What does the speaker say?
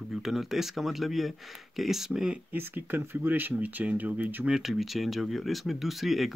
Butanol. तो इसका मतलब ये है कि इसमें इसकी कॉन्फ़िगरेशन भी चेंज हो गई, ज्योमेट्री भी चेंज हो गई और इसमें दूसरी एक